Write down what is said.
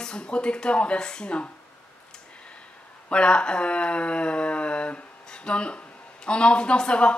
Ils sont protecteurs envers Sin. Voilà, on a envie d'en savoir.